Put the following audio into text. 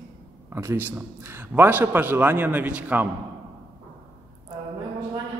Отлично. Ваши пожелания новичкам? Мое пожелание.